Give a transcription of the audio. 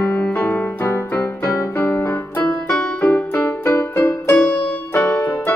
(no speech)